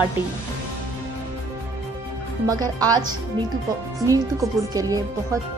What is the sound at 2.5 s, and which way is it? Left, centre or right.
Speech, centre.